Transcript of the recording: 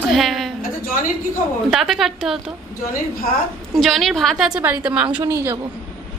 হ্যাঁ। আচ্ছা, জনির কি খবর? দাঁতে কাটতে হতো। জনির ভাত? জনির ভাত আছে বাড়িতে, মাংস নিয়ে যাবো।